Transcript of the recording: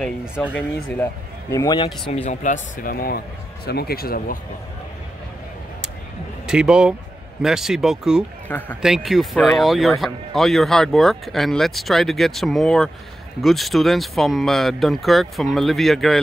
Et ils organisent et les moyens qui sont mis en place, c'est vraiment quelque chose à voir, quoi. Thibaut, merci beaucoup. Thank you for all your hard work, and let's try to get some more good students from Dunkirk, from Olivia.